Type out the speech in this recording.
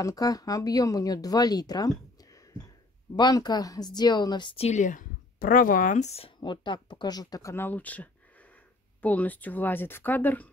Банка, объем у нее 2 литра. Банка сделана в стиле Прованс. Вот так покажу, так она лучше полностью влазит в кадр.